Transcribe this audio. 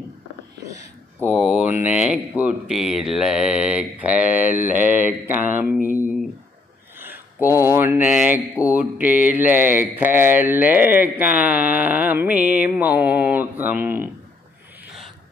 कौन कुटिल खल कामी, कौन कुटिल खल कामी मौसम।